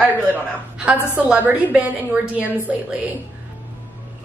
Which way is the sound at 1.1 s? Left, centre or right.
Centre.